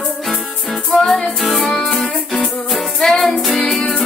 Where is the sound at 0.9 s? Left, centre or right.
Centre.